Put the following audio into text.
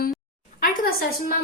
Arkadaşlar, şimdi ben